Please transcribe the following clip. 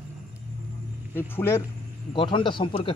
এই ফুলের গঠনটা সম্পর্কে।